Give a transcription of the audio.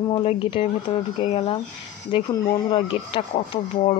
মলের গেটের ভেতরে ঢুকে গেলাম। দেখুন বন্ধুরা, গেটটা কত বড়।